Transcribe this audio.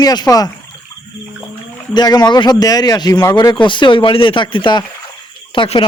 নিয়ে আসবা। দিয়ে আগে মাগর সাথে দেয়ারই আসি, মাগরে করছে ওই বাড়িতে থাকতি তা থাকবে না।